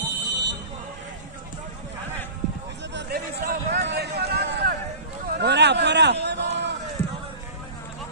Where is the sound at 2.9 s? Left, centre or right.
Right.